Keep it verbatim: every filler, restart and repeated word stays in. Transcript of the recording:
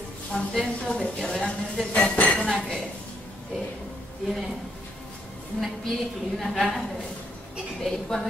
Contentos de que realmente es una persona que eh, tiene un espíritu y unas ganas de, de y cuando